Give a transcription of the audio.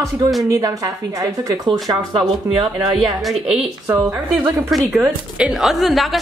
Honestly don't even need that much caffeine. I took a cold shower, so that woke me up. And yeah, I already ate, so everything's looking pretty good. And other than that, guys,